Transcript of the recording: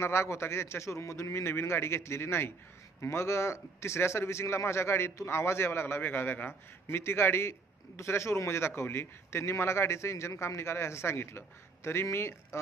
राग होता की त्यांच्या शोरूममधून मी नवीन गाडी घेतलेली नाही. मग तिसऱ्या सर्व्हिसिंगला माझ्या गाडीतून आवाज यावा लागला वेगळा वेगळा. मी ती गाडी दुसऱ्या शोरूममध्ये दाखवली, त्यांनी मला गाडीचं इंजन काम निघालं आहे असं सांगितलं. तरी मी.